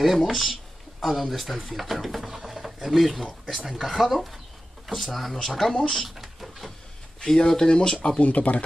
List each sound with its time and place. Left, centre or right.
0.0 s speech: centre
6.0 s speech: centre
7.2 s speech: centre
8.2 s speech: left